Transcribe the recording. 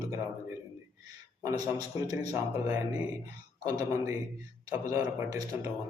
రావడం జరిగింది. మన సంస్కృతిని, సాంప్రదాయాన్ని కొంతమంది తప్పుదోవ పట్టిస్తుండటం.